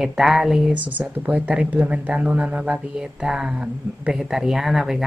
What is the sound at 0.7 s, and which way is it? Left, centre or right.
Speech, right.